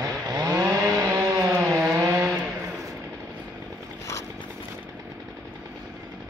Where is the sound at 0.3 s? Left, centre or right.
Right.